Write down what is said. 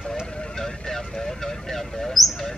Nose down more, nose down more, nose.